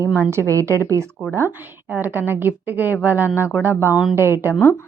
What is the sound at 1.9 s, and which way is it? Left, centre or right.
A woman's voice, right.